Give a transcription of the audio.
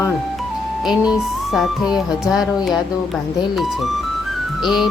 પણ એની સાથે હજારો યાદો બાંધેલી છે. એ.